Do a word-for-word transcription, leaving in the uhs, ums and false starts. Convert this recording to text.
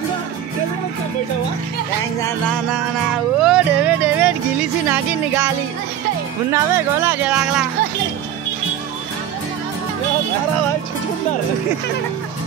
ना ना ना ओ डेविड डेविड गिलीसी नागिन निकाली मुन्ना बे गोला के लागला। भाई छुछुंदर।